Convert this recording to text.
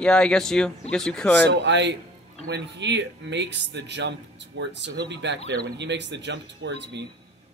Yeah, I guess you could. So when he makes the jump towards, so he'll be back there. When he makes the jump towards me,